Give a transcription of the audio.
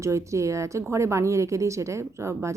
জয়িত্রী আছে, ঘরে বানিয়ে রেখে দিই সেটাই সব।